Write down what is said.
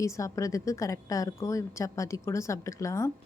சாப்பிட்றதுக்கு கரெக்டாக இருக்கும். சப்பாத்தி கூட சாப்பிட்டுக்கலாம்.